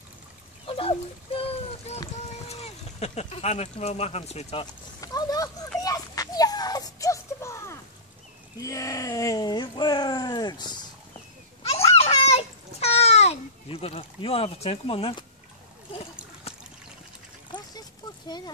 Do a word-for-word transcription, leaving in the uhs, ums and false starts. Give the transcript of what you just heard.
Oh no! No, no, no. Hannah, come on my hand, sweetheart. Oh no! Yes! Yes! Just about! Yay! It works! I like how it's turned. You got a, you have a turn. Come on then. Press this button.